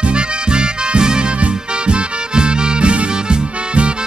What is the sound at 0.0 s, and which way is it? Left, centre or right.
Music, right.